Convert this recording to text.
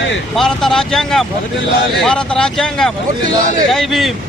భారత రాజ్యాంగం, భారత రాజ్యాంగం. జై భీమ్.